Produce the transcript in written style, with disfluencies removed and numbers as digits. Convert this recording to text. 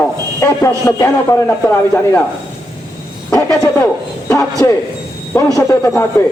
এই প্রশ্ন কেন করেন আপনারা আমি জানি না। থেকেছে তো, থাকছে, ভবিষ্যতেও তো থাকবে।